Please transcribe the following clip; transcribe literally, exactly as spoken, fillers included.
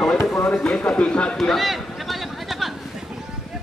तक उन्होंने गेंद का पीछा किया।